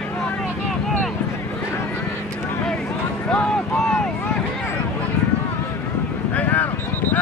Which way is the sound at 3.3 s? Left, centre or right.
Centre.